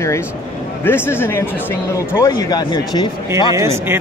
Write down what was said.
Series. This is an interesting little toy you got here, Chief. It is.